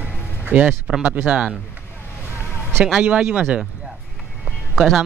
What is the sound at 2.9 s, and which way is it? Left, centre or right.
Speech, right.